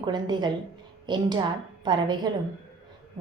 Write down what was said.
குழந்தைகள் என்றார் பறவைகளும்.